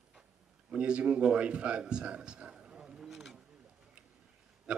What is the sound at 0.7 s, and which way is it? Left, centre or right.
A man's voice, right.